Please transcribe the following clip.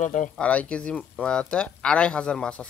2.5 KG 2500 মাছ আছে।